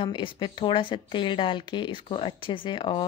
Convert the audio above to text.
हम इसमें थोड़ा सा तेल डाल के इसको अच्छे से और।